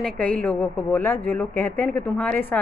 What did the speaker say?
मैंने कई लोगों को बोला, जो लोग कहते हैं कि तुम्हारे साथ।